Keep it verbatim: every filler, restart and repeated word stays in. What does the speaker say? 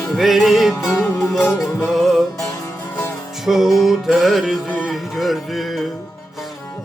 Veli dumana, çoğu derdi gördü.